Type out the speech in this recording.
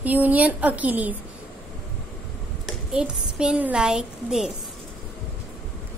Union Achilles. It spin like this.